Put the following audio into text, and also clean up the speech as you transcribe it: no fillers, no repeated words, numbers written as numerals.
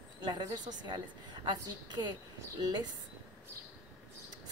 En las redes sociales. Así que les